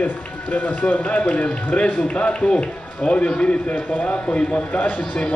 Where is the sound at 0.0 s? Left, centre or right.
Left.